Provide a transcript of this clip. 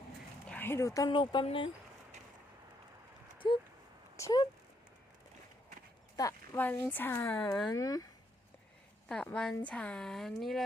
เดี๋ยวให้ดูต้นลูกแป๊บนึง ชึบ ชึบ ตะวันฉาน ตะวันฉานนี่เลย